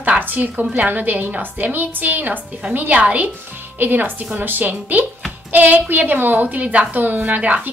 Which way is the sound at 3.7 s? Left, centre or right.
Right.